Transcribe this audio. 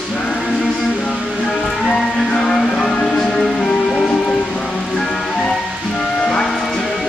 And our